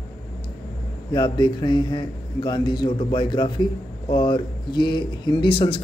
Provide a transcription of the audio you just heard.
ये आप देख रहे हैं गांधी जी ऑटोबायोग्राफी, और ये हिंदी संस्करण।